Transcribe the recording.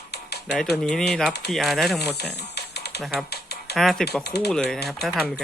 ไดตัวนี้นี่รับ PR ได้ทั้งหมดเนี่ย นะครับ50กว่าคู่เลยนะครับ ถ้าทำ